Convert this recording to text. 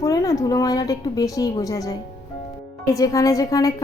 করে না ধুলো ময়লাটা একটু বেশিই বোঝা যায়। যেখানে যেখানে।